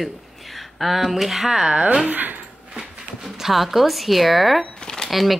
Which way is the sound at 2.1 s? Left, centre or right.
Right.